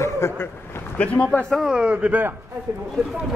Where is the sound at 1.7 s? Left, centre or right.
Centre.